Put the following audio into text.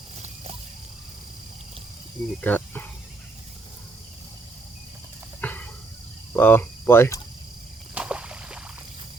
นี่ก็ ปล่อย